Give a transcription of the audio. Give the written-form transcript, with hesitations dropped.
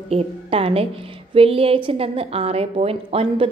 8 ആണ്. വെള്ളിയാഴ്ചന്റെ അന്ന് 6.9.